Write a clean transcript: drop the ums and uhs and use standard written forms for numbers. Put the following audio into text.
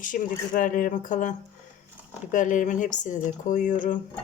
Şimdi biberlerimi, kalan biberlerimin hepsini de koyuyorum.